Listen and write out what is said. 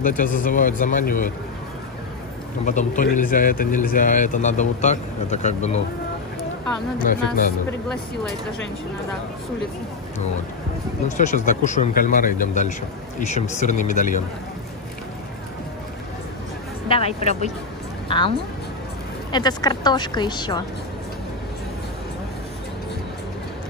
Когда тебя зазывают, заманивают, а потом то нельзя, это нельзя, это надо вот так, это как бы, ну... А, ну нас нафиг надо. Пригласила эта женщина, да, с улицы. Вот. Ну все, сейчас докушаем кальмары, идем дальше. Ищем сырный медальон. Давай, пробуй. Ам. Это с картошкой еще.